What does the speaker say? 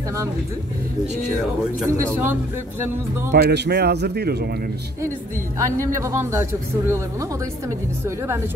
İstemem dedi. Değişik şeyler, oyuncaklar Bizim de şu an planımızda olmadığı Paylaşmaya hazır değil o zaman henüz. Henüz değil. Annemle babam daha çok soruyorlar ona. O da istemediğini söylüyor. Ben de çok